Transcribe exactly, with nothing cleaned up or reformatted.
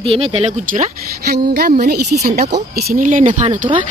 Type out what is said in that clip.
Deemee dalagu jira. Hanga mana isii san dhaqu isinillee na faana tura.